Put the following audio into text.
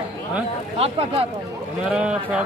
हाँ? आपका क्या प्रॉब्लम? हमारा।